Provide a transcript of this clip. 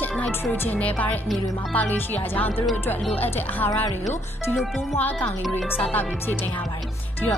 Nitrogen နဲ့ပါတဲ့မြေတွေမှာပေါက်လေ့ရှိတာကြောင့်သူတို့အတွက်လိုအပ်တဲ့အာဟာရတွေကိုဒီလိုပိုးမွှားအကောင်လေးတွေကိုစားသောက်ပြီးဖြည့်တင်းရပါတယ်။ဒီတော့